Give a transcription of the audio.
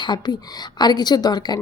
Happy, আর কিছু দরকার।